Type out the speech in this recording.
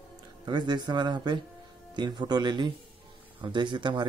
तो गाइस देख सकते हैं मैंने यहाँ पे 3 फोटो ले ली। अब देख सकते हैं हमारी।